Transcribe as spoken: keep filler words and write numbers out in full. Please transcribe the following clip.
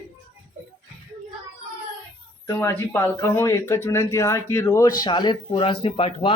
तर माझी पालका हो एकच विनंती हा की रोज शाळेत पोरासनी पाठवा.